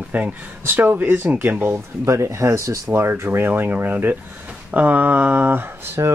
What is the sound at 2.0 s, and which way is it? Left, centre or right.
Speech, right.